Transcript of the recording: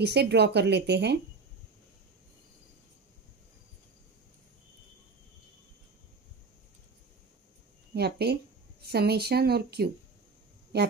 इसे ड्रॉ कर लेते हैं। यहाँ पे समेशन और क्यू, यहाँ।